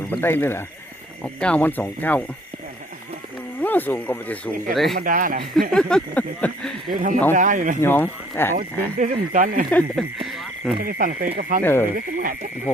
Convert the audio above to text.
มันได้เลยนะ เอาก้าวมันสองก้าว สูงก็มันจะสูงก็ได้ ธรรมดานะ เดินธรรมดาอยู่นะ ยอม เอาเดินได้เหมือนกันเนี่ย ไม่ได้สั่งเตะก็พัง เออ เดินได้สมัคร